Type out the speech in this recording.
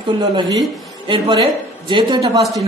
করলে হলো হি। এরপরে যেহেতু এটা পাস্ট।